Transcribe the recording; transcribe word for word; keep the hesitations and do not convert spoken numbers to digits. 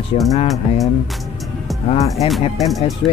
Nasional A M A M F M S W.